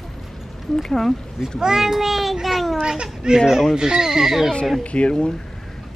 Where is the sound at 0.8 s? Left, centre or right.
Centre.